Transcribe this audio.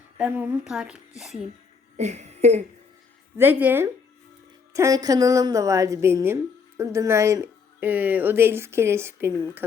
Ben onun takipçisiyim. Ve de bir tane kanalım da vardı benim. O da Elif Keleş benim.